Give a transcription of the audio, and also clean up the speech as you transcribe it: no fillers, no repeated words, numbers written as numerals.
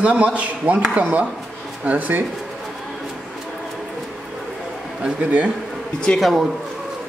Not much, one cucumber, as I say. That's good there. You take about